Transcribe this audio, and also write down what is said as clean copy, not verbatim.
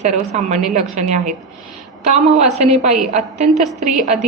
सर्वसामान्य लक्षणे आहेत. कामवासनेपायी अत्यंत स्त्री.